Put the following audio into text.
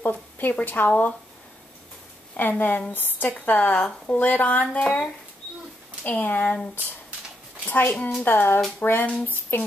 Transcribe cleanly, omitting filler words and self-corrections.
Paper towel, and then stick the lid on there and tighten the rims.